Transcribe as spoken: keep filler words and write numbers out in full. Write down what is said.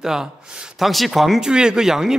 당시 광주의 그 양림